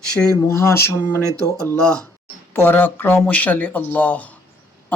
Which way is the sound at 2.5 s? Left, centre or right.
Left.